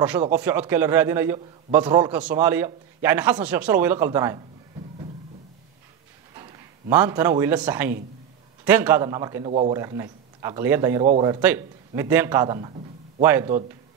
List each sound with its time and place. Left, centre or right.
0.0 s a man's voice: centre
6.3 s a man's voice: centre